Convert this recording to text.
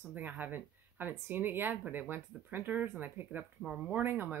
Something I haven't seen it yet, but it went to the printers and I pick it up tomorrow morning on my